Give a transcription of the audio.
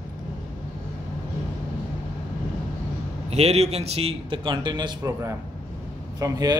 Here you can see the continuous program. From here.